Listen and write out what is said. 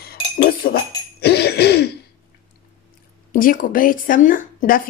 بصوا بقى، دي كوباية سمنه دافيه.